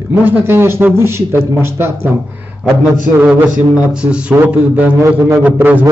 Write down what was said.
Можно, конечно, высчитать масштаб там 1,18, да, но это надо производить.